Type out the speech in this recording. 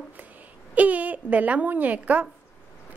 Y de la muñeca.